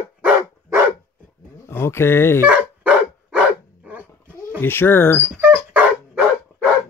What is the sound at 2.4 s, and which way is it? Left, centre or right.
Dog, centre.